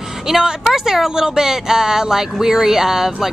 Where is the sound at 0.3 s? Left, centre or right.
Centre.